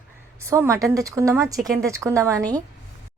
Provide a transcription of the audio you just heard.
So mutton తెచ్చుకుందామా chicken తెచ్చుకుందామా అని.